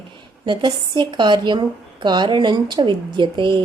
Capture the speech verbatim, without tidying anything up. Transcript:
ನ ತಸ್ಯ ಕಾರ್ಯಂ ಕಾರಣಂಚ ವಿದ್ಯತೆ.